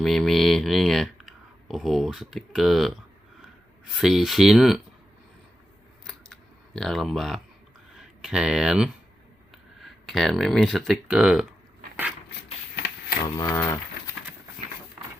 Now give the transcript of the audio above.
มี นี่ไง โอ้โห สติกเกอร์ สี่ชิ้น ยากลำบาก แขน แขนไม่มีสติกเกอร์ ต่อมา